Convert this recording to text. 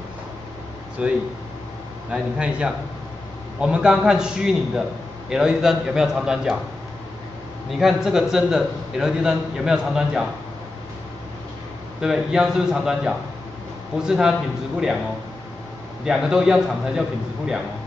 所以，来你看一下，我们刚刚看虚拟的 LED 灯有没有长短脚？你看这个真的 LED 灯有没有长短脚？对不对？一样是不是长短脚？不是它品质不良哦，两个都一样长才叫品质不良哦。